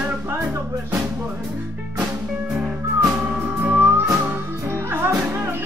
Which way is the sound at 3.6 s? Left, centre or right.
Right.